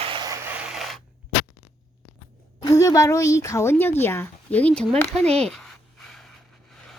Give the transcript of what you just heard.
그게 바로 이 가원역이야. 여긴 정말 편해.